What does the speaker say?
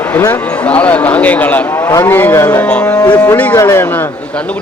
என்ன? காங்கேயம் காளை. காங்கேயம் காளை. இது புலி காளையாண்ணா? கண்டுக்குட்டி.